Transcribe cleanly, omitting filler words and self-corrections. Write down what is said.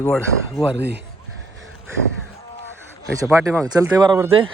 गोड गोवारी याच्या पाठीमाग चलते बरोबर ते.